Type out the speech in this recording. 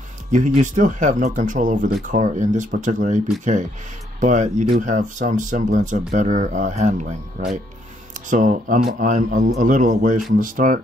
You still have no control over the car in this particular APK, but you do have some semblance of better handling, right? So I'm a little away from the start.